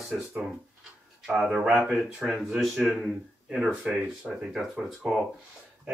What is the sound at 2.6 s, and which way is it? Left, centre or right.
Speech, centre.